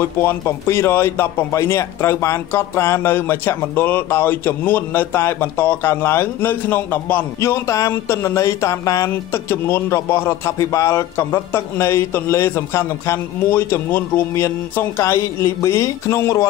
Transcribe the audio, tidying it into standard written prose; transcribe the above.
1718នាក់ត្រូវបានកត់ត្រានៅមជ្ឈមណ្ឌលដោយចំនួននៅតែបន្តកើនឡើងនៅក្នុងតំបន់។ យោងតាមទិន្នន័យតាមដានទឹកជំនន់របស់រដ្ឋាភិបាលកម្រិតទឹកនៃទន្លេសំខាន់ៗមួយចំនួនរួមមានសង្កៃលីប៊ីក្នុងរដ្ឋ